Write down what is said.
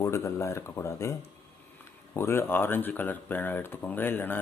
கோடுகள்லாம் இருக்கக்கூடாது. ஒரு orange colour பேனா எடுத்துக்கோங்க, இல்லைனா.